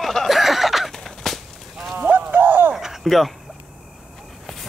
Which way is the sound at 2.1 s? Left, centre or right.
Right.